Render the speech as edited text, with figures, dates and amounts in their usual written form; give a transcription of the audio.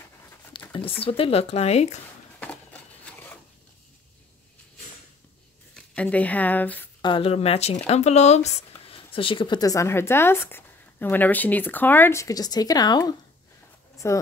And this is what they look like. And they have little matching envelopes. So she could put this on her desk. And whenever she needs a card, she could just take it out. So